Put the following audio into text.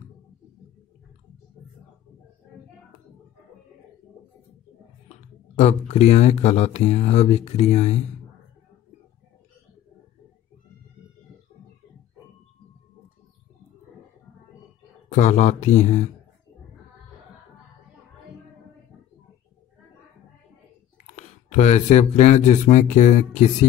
अभिक्रियाएं कहलाती हैं, अभिक्रियाएं कहलाती हैं। तो ऐसे अभिक्रियाएं जिसमें किसी